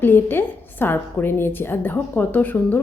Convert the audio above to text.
প্লেটে সার্ভ করে নিয়েছি। আর দেখো কত সুন্দর।